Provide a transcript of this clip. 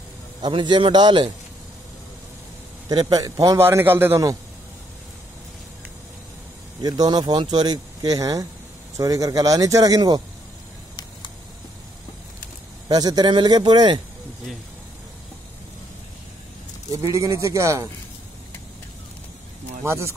अपनी जेब में डाल। तेरे फोन बाहर निकाल दे दोनों। ये दोनों फोन चोरी के हैं, चोरी करके लाया। नीचे रख इनको। पैसे तेरे मिल गए पूरे? जी। ये बीड़ी के नीचे क्या है? माचिस।